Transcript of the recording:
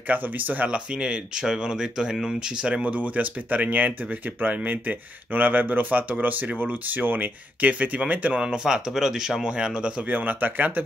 Visto che alla fine ci avevano detto che non ci saremmo dovuti aspettare niente perché probabilmente non avrebbero fatto grosse rivoluzioni, che effettivamente non hanno fatto, però diciamo che hanno dato via un attaccante.